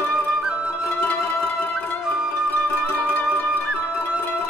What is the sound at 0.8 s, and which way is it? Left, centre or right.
Music, left.